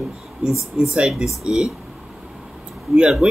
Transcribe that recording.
Inside this A, we are going